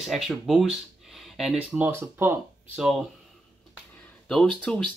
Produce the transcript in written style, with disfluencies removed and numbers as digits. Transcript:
Extra boost and this muscle pump. So those two.